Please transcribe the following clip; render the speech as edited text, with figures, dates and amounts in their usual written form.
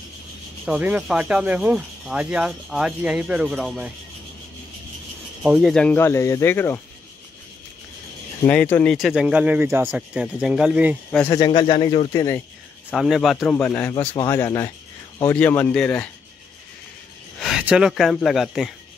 तो अभी मैं फाटा में हूँ, आज यहीं पे रुक रहा हूँ मैं। और ये जंगल है, ये देख रहे हो, नहीं तो नीचे जंगल में भी जा सकते हैं। तो जंगल भी, वैसे जंगल जाने की ज़रूरत ही नहीं, सामने बाथरूम बना है, बस वहाँ जाना है। और ये मंदिर है। चलो कैंप लगाते हैं।